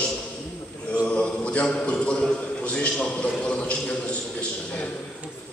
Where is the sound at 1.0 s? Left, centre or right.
Centre.